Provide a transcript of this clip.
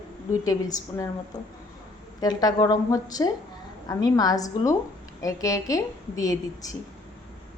2 table স্পুনের মতো। তেলটা গরম হচ্ছে, আমি মাছগুলো একে একে দিয়ে দিচ্ছি।